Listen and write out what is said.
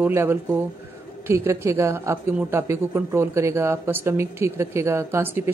Level को ठीक रखेगा, आपके मोटापे को कंट्रोल करेगा, आपका स्टमक ठीक रखेगा, कॉन्स्टिपेशन।